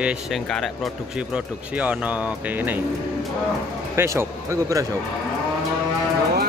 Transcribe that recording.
Wis sing karek produksi-produksi ana kene. Besok, kowe piro, Sob?